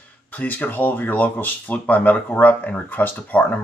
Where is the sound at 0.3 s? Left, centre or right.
Left.